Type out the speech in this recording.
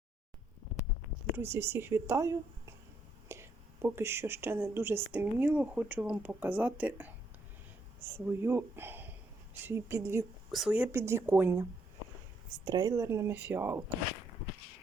Друзі, всіх вітаю! Поки що ще не дуже стемніло, хочу вам показати своє підвіконня з трейлерними фіалками.